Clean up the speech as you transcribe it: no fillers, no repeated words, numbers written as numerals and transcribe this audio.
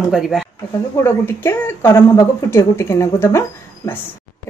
କରିବା। ଦେଖନ୍ତୁ, ଗୁଡ଼କୁ ଟିକେ ଗରମ ହେବାକୁ, ଫୁଟିବାକୁ ଟିକେ ନାକୁ ଦେବା, ବାସ୍।